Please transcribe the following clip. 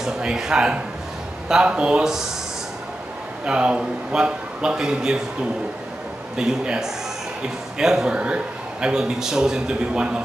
That I had. Tapos, what can you give to the US if ever I will be chosen to be one of